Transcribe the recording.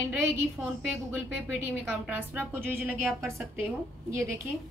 रहेगी। फोन पे, गूगल पे, Paytm account transfer, आपको जो इजी लगे आप कर सकते हो। ये देखें।